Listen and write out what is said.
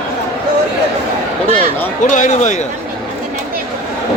கொடுவா கொடுவா 500 ரூபாய்ங்க.